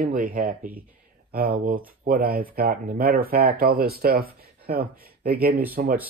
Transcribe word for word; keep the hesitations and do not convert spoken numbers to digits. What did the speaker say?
Extremely happy uh, with what I've gotten. As a matter of fact, all this stuff, they gave me so much.